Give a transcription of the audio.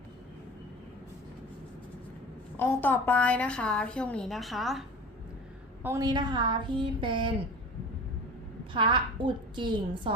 องค์ต่อไปนะคะพี่องค์นี้นะคะ องค์นี้นะคะพี่เป็น พระอุดกิ่ง